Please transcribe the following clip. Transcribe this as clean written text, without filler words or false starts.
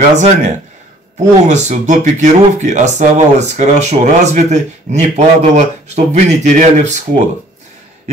Газания полностью до пикировки оставалась хорошо развитой, не падала, чтобы вы не теряли всходов.